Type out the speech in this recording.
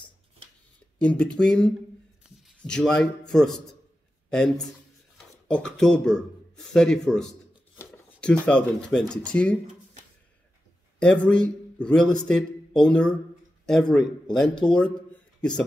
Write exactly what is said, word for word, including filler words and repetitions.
In between July first and October thirty-first, two thousand twenty-two, every real estate owner, every landlord is